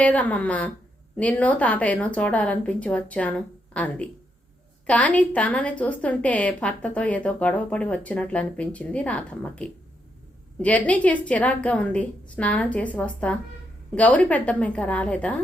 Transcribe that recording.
లేదమ్మమ్మ, నిన్ను తాతయ్యను చూడాలనిపించి వచ్చాను అంది. కానీ తనని చూస్తుంటే భర్తతో ఏదో గొడవపడి వచ్చినట్లు అనిపించింది రాధమ్మకి. జర్నీ చేసి చిరాగ్గా ఉంది, స్నానం చేసి వస్తా. గౌరి పెద్దమ్మ ఇంకా రాలేదా?